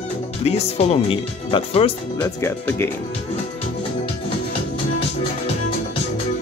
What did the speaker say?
Please follow me, but first let's get the game.